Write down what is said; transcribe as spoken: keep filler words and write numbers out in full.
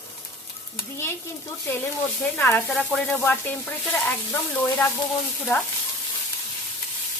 দিয়ে কিন্তু তেলের মধ্যে নাড়াচাড়া করে নেবো। আর টেম্পারেচার একদম লোয়ে রাখবো বন্ধুরা।